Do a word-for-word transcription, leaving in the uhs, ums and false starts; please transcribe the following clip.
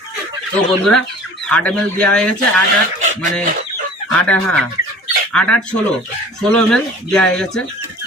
তো বন্ধুরা, আট এম এল দেওয়া হয়ে গেছে। আট আট মানে আট, হ্যাঁ, আট আট ষোলো, ষোলো এম এল দেওয়া হয়ে গেছে।